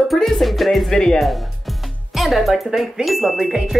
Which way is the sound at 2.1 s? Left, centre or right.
Centre.